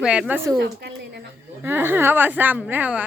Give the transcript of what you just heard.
แฝดมาสู่ กันเลยนะเนาะ เฮาว่าซ้ำแล้วว่ะ